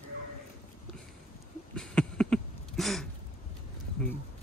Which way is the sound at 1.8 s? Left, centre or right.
Centre.